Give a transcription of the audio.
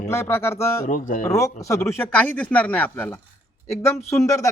कुठल्याही प्रकारचा रोग झालेला. रोग सदृश्य काही दिसणार नाही आपल्याला. एकदम सुंदर.